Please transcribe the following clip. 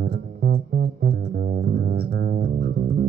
(no speech)